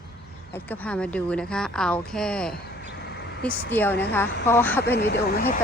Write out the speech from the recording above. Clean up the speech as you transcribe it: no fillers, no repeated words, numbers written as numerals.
แอดก็พามาดูนะคะ เอาแค่ นิดเดียวนะคะ เพราะว่าเป็นวิดีโอไม่ให้